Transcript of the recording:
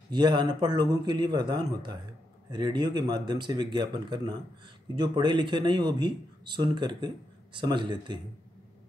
यह अनपढ़ लोगों के लिए वरदान होता है। रेडियो के माध्यम से विज्ञापन करना, जो पढ़े लिखे नहीं वो भी सुन करके समझ लेते हैं।